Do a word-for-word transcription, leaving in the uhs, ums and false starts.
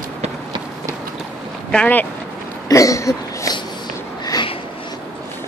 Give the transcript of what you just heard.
Darn it.